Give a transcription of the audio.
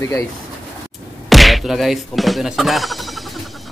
Guys. So, ito na guys, kompleto na sila.